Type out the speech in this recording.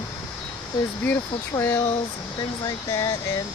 There's beautiful trails and things like that, and